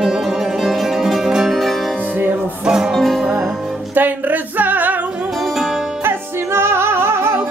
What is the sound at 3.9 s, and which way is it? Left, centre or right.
Music, right.